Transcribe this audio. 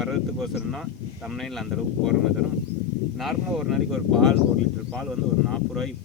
வர்றதுக்கோசரம் தான் தம்ப்நெயில் அந்தளவுக்கு போகிற மாதிரி தரும். நார்மலாக ஒரு நாளைக்கு ஒரு பால் 1 லிட்டர் பால் வந்து ஒரு 40 ரூபாய்க்கு.